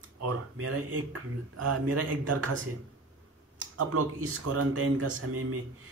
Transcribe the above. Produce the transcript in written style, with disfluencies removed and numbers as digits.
और मेरा एक दरख्वास्त है, आप लोग इस क्वारंटाइन का समय में।